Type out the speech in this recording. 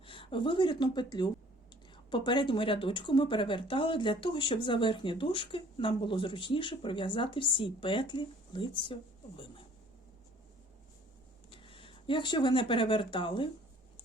Виворітну петлю в попередньому рядочку ми перевертали для того, щоб за верхні дужки нам було зручніше пров'язати всі петлі лицьовими. Якщо ви не перевертали,